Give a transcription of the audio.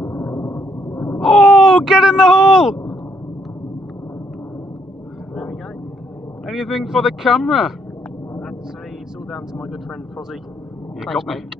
Oh, get in the hole! There we go. Anything for the camera? I'd say it's all down to my good friend Fozzie. You got me.